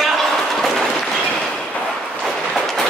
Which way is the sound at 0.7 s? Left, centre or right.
Centre.